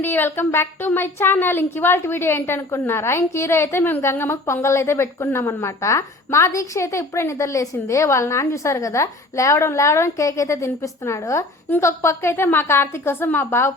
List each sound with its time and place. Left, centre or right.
0.0 s a woman's voice: left